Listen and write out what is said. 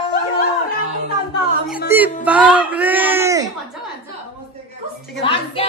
यति बाफ्रे।